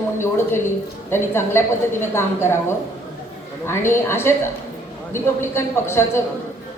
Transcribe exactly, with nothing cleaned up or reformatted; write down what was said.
म्हणून निवड केली, त्यांनी चांगल्या पद्धतीने काम करावं आणि असेच रिपब्लिकन पक्षाचं.